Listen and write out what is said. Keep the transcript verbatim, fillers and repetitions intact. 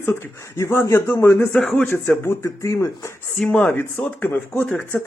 І вам, я думаю, не захочеться бути тими сімома відсотками, в котрих це.